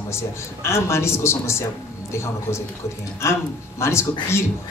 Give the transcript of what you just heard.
समस्या, आम मानिसको समस्या देखाउन खोजेको थिएँ, आम मानिसको पिर।